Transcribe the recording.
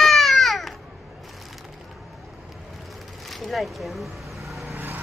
You like him?